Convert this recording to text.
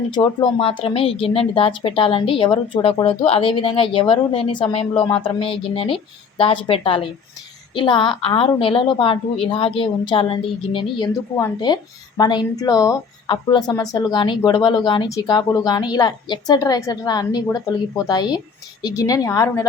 చోట్లో మాత్రమే ఈ గిన్నెని దాచిపెట్టాలండి. ఎవరు చూడకూడదు. అదేవిధంగా ఎవరు లేని సమయంలో మాత్రమే ఈ గిన్నెని దాచిపెట్టాలి. ఇలా 6 నెలల పాటు ఇలాగే ఉంచాలండి ఈ గిన్నెని. ఎందుకు అంటే మన ఇంట్లో అప్పుల సమస్యలు కానీ, గొడవలు కానీ, చికాకులు కానీ, ఇలా ఎక్సెట్రా ఎక్సెట్రా అన్నీ కూడా తొలగిపోతాయి. ఈ గిన్నెని 6 నెలల.